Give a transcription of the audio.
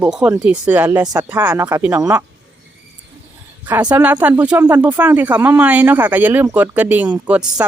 บุคคลที่เชื่อและศรัทธาเนาะค่ะพี่น้องเนาะ ค่ะสำหรับท่านผู้ชมท่านผู้ฟังที่เข้ามาใหม่เนาะค่ะก็อย่าลืมกดกระดิ่งกด